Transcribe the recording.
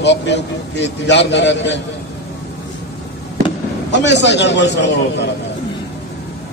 नौकरियों के इंतजार में रहते हैं, हमेशा गड़बड़ सड़बड़ होता रहता है।